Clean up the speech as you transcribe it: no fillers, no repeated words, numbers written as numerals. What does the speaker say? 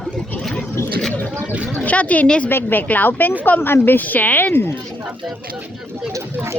Schaut, Ines weg weglaufen, komm ein bisschen.